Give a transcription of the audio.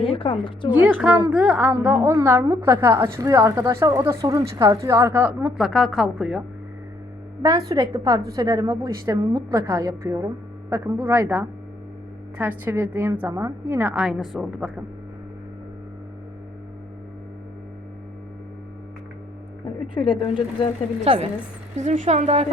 Yıkandıkça o Yıkandığı anda onlar mutlaka açılıyor arkadaşlar. O da sorun çıkartıyor. Arka mutlaka kalkıyor. Ben sürekli pardösülerime bu işlemi mutlaka yapıyorum. Bakın burayı da ters çevirdiğim zaman yine aynısı oldu bakın. Yani ütüyle de önce düzeltebilirsiniz. Tabii. Bizim şu anda